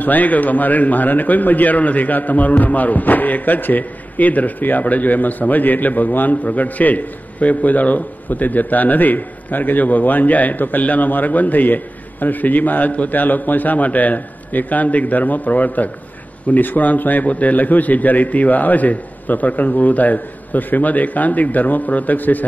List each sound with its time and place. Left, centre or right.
0.0 s a man's voice: left